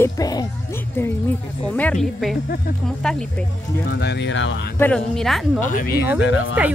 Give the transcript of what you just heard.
Lipe, te viniste a comer, Lipe. ¿Cómo estás, Lipe? No anda ni grabando. Pero mira, no viniste a